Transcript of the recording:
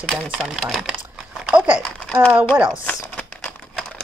Again sometime. Okay, what else?